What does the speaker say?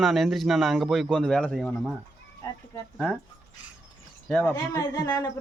நான் எந்திரிச்சு நான் அங்கே போய் உட்காந்து வேலை செய்ய வேணாமா? ஆ ஏவா? அதே மாதிரி தான் நான்.